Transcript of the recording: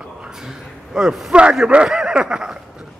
Oh, faggot, man.